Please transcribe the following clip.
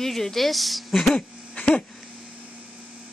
You do this?